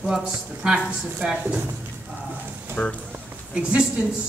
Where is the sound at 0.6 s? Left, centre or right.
Centre.